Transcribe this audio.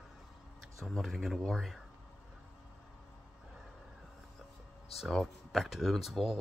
So I'm not even going to worry. So back to urban survival.